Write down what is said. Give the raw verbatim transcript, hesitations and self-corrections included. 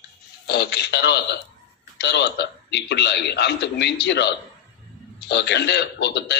Okay. తర్వాత తర్వాత ఇప్పుడులాగే అంతకు మించి రాదు. ఓకే. అంటే ఒక.